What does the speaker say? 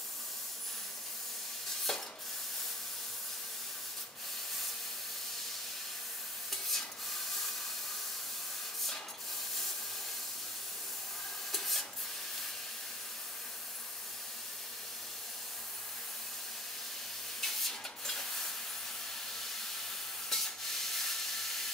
(no speech)